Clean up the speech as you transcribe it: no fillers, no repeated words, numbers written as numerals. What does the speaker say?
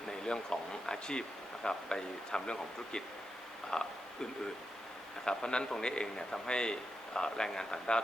ในเรื่องของอาชีพนะครับไปทำเรื่องของธุรกิจ อื่นๆนะครับเพราะฉะนั้นตรงนี้เองเนี่ยทำให้ แรงงานต่างด้าว